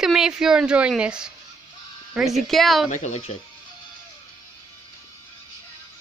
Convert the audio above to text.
At me if you're enjoying this. Raise your cow. I make a leg check.